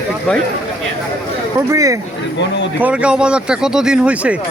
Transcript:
ভাই খরগাঁও বাজারটা কতদিন হয়েছে?